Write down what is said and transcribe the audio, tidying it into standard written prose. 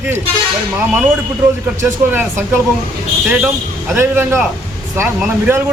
మరి మా మనవడి పుట్టినరోజు ఇక్కడ చేసుకోవాలని ఆయన సంకల్పం చేయడం, అదేవిధంగా మన మిర్యాలగూడ.